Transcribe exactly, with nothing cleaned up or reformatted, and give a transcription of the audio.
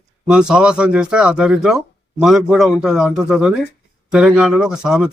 మనం సావాసం చేస్తే ఆ దరిద్రం మనకు కూడా ఉంటుంది, అంటుతుందని తెలంగాణలో ఒక సామెత.